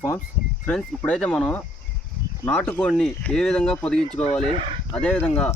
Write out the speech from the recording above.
Forms. Friends, ఇప్పుడైతే మనం నాటుకోడిని ఏ విధంగా పొదిగించుకోవాలి, అదేవిధంగా.